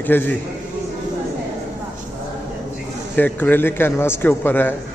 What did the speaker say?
देखिए जी, ये acrylic canvas के ऊपर है।